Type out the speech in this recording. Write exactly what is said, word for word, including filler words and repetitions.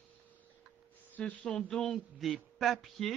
Ce sont donc des papiers.